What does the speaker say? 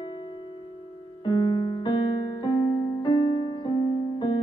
(no speech)